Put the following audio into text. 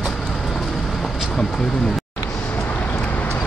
1,800원.